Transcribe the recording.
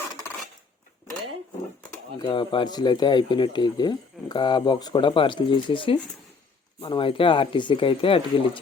ఇంకా పార్సిల్ అయితే అయిపోయినట్టు ఇది. ఇంకా ఆ బాక్స్ కూడా పార్సిల్ చేసేసి మనం అయితే ఆర్టీసీకి అయితే అటుకెళ్ళి.